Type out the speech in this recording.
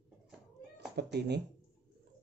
Seperti ini.